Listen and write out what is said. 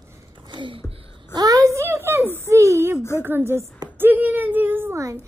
As you can see, Brooklyn just digging into the slime.